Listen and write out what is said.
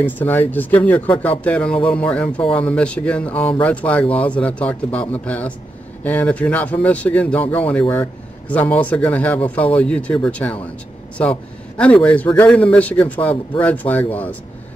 Tonight, just giving you a quick update on a little more info on the Michigan red flag laws that I've talked about in the past. And if you're not from Michigan, don't go anywhere, because I'm also going to have a fellow YouTuber challenge. So anyways, regarding the Michigan red flag laws.